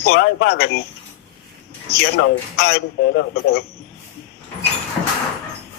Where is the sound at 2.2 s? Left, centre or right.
Left.